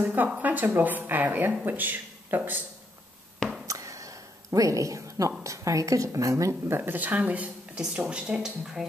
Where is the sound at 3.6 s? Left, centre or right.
Right.